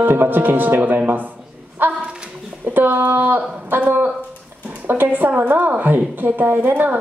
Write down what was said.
出待ち禁止でございます。あ、お客様の携帯での。